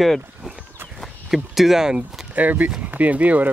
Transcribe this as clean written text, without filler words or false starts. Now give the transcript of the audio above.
You could do that on Airbnb.